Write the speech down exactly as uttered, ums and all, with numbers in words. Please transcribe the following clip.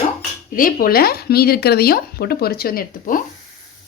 இதே போல் மீதி இருக்கிறதையும் போட்டு பொரிச்சு வந்து எடுத்துப்போம்.